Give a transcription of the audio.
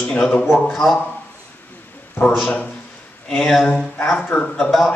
You know, the work comp person. And after about